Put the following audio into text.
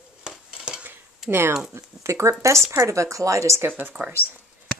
Now, the best part of a kaleidoscope, of course,